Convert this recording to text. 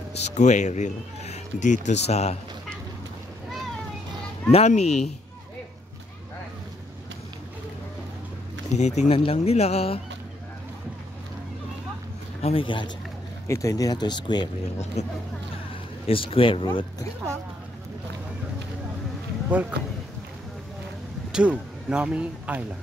Squirrel dito sa Nami. Tinitingnan lang nila. Oh my God. Ito, hindi na to squirrel. Square root. Welcome to Nami Island.